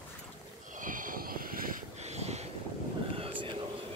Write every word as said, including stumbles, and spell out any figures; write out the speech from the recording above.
Siellä on.